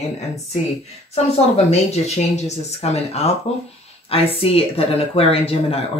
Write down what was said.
And see some sort of a major changes is coming up. I see that an Aquarian, Gemini, or